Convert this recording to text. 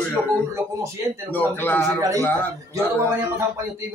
Lo que uno siente, lo que uno claro. Yo no te voy a venir a pasar un paño tibio.